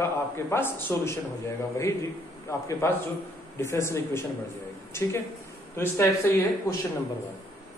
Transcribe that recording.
आपके पास सॉल्यूशन हो जाएगा, वही आपके पास जो डिफरेंशियल इक्वेशन बढ़ जाएगी। ठीक है, तो इस टाइप से ये है क्वेश्चन नंबर 1।